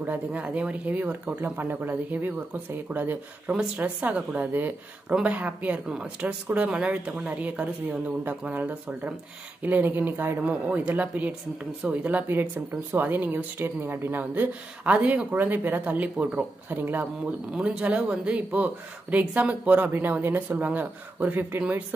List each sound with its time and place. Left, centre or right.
0.0 s speech: right